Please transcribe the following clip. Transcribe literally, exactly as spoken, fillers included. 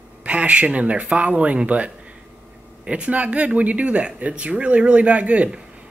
passion and their following, but it's not good when you do that. It's really, really not good.